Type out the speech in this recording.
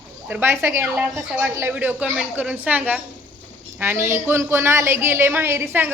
तर बाय सगळ्यांना. कसा वाटला व्हिडिओ कमेंट करून सांगा आणि कोण कोण आले गेले माहेरी सांगा.